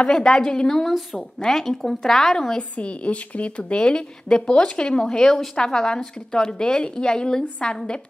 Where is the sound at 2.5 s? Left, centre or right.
Left.